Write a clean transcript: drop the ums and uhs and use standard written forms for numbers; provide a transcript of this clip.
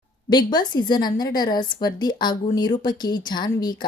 Big boss season 12ರ ಸ್ಪರ್ಧಿ ಹಾಗೂ ನಿರೂಪಕಿ ಜಾನ್ವಿ.